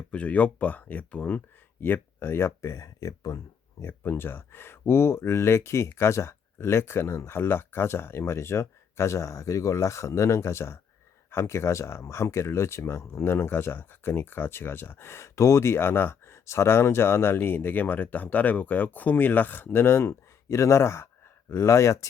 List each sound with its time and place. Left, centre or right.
0.1 s speech: left
1.8 s speech: left
3.8 s speech: left